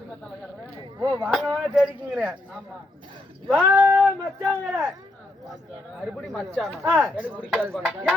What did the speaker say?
ஓ, வாங்க வாங்க தேடிக்கிங்கிற. வா மச்சாங்கிற. மறுபடியும் மச்சான். ஆ. எனக்கு பிடிக்காது.